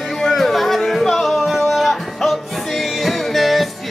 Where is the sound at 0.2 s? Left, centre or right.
Centre.